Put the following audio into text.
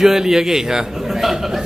Usually, okay. Ha.